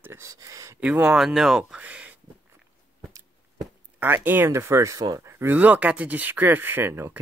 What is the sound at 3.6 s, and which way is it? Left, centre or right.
Speech, centre.